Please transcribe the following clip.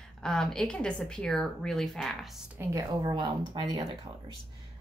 It can disappear really fast and get overwhelmed by the other colors.